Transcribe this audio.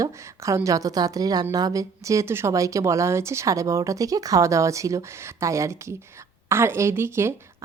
কারণ যত তাড়াতাড়ি রান্না হবে, যেহেতু সবাইকে বলা হয়েছে 12:30 থেকে খাওয়া দাওয়া ছিল, তাই আর কি। আর এইদিকে।